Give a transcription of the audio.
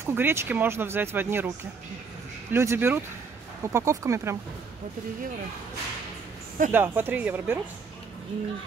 Гречки можно взять в одни руки. Люди берут упаковками прям. По 3 евро? Да, по 3 евро берут.